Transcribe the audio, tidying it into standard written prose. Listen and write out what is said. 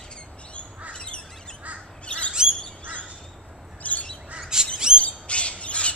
(no speech)